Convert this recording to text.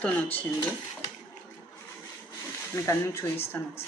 వచ్చింది. మీకు అన్నీ చూపిస్తాను ఒకసారి.